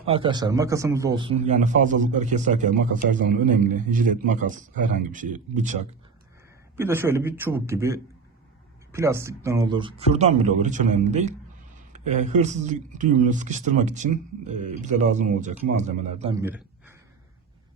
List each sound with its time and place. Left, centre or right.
0.0 s speech: centre
6.7 s speech: centre
16.4 s a sound: centre